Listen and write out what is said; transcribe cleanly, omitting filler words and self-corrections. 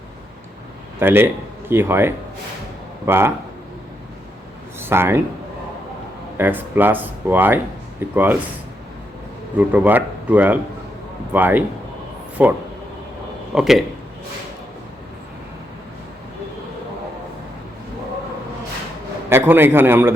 তাহলে কি হয়? বা sine x plus y equals root over 12 by 4। Okay, এখন এখানে আমরা